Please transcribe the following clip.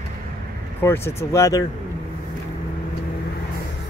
Of course, it's leather.